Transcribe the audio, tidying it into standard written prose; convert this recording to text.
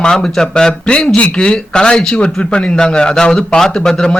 ஆரம்பிச்சப்ப பிரேம்ஜிக்கு கலாய்ச்சி ஒரு ட்வீட் பண்ணியிருந்தாங்க. அதாவது பார்த்து பத்திரமா.